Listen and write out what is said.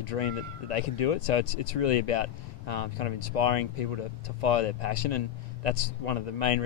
Dream that they can do it. So it's really about kind of inspiring people to follow their passion, and that's one of the main